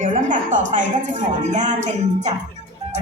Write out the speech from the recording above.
เดี๋ยวลำดับต่อไปก็จะขออนุญาตเป็นจับ